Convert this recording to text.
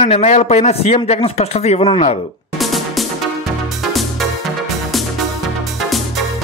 నిర్ణయాలపైన CM Jagan స్పష్టత ఇవ్వనున్నారు.